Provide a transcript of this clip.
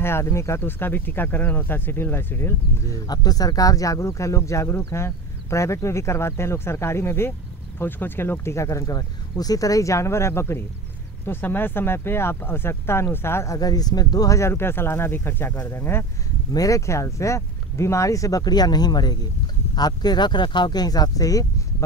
है आदमी का तो उसका भी टीकाकरण होता है schedule by schedule. अब तो सरकार जागरूक है, लोग जागरूक हैं, प्राइवेट में भी करवाते हैं लोग, सरकारी में भी खोज खोज के लोग टीकाकरण करवाते हैं। उसी तरह ही जानवर है बकरी, तो समय समय पे आप आवश्यकता अनुसार अगर इसमें 2000 रुपया सालाना भी खर्चा कर देंगे, मेरे ख्याल से बीमारी से बकरियां नहीं मरेगी। आपके रख रखाव के हिसाब से ही।